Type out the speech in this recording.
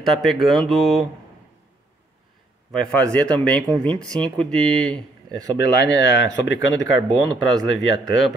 Tá pegando, vai fazer também com 25 de sobreline, sobrecano de carbono para as Leviathan, para